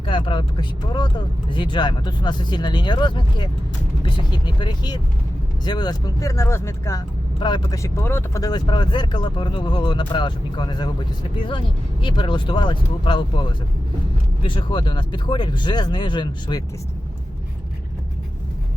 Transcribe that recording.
Чекаємо правий показчик повороту, з'їжджаємо. Тут у нас суцільна лінія розмітки, пішохідний перехід, з'явилась пунктирна розмітка, правий показчик повороту, подивились праве дзеркало, повернули голову направо, щоб нікого не загубити у сліпій зоні, і перелаштувались у праву полосу. Пішоходи у нас підходять, вже знижуємо швидкість.